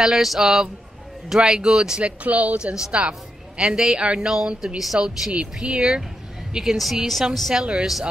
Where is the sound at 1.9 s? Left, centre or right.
Right.